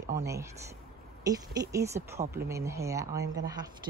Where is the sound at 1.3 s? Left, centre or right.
Centre.